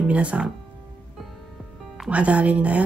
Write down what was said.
皆さん、お肌荒れに悩